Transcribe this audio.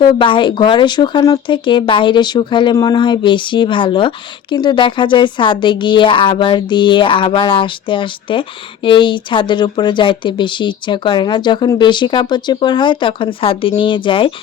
তো ঘরে শুকানোর থেকে বাইরে শুকালে মনে হয় বেশি ভালো, কিন্তু দেখা যায় ছাদে গিয়ে আবার দিয়ে আবার আসতে আসতে এই ছাদের উপরে যাইতে বেশি ইচ্ছা করে না। যখন বেশি কাপড় চোপড় হয় তখন ছাদে নিয়ে যাই।